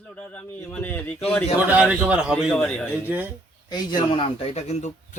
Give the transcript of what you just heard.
ওটার আমি মানে রিকভারি ওটা রিকভার হবেই না। এই যে এই যেমন আমটা, এটা কিন্তু।